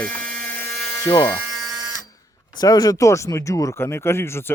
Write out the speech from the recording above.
Все. Це вже точно дюрка, не кажіть, що це.